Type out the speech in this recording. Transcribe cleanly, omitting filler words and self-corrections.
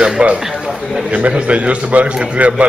Μπαρ. Και μέχρι να τελειώσει δεν παράξενε 3 μπαρ.